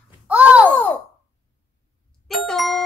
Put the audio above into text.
O! 띵동.